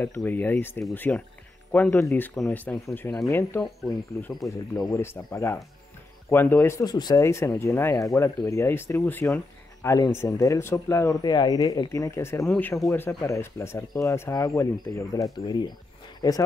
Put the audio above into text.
La tubería de distribución cuando el disco no está en funcionamiento o incluso pues el blower está apagado. Cuando esto sucede y se nos llena de agua la tubería de distribución, al encender el soplador de aire, él tiene que hacer mucha fuerza para desplazar toda esa agua al interior de la tubería. Esa